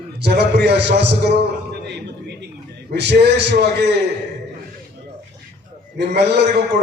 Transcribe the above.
ಜನಪ್ರಿಯ ಶಾಸಕರು, ವಿಶೇಷವಾಗಿ ನಿಮ್ಮೆಲ್ಲರಿಗೂ ಕೂಡ.